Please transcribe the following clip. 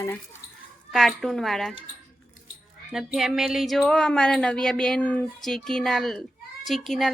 કાર્ટૂનવાળા ને ફેમિલી જો અમારા નવિયા બેન ચીકીના.